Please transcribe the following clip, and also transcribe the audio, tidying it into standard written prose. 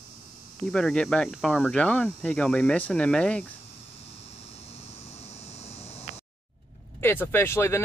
You better get back to Farmer John. He gonna be missing them eggs. It's officially the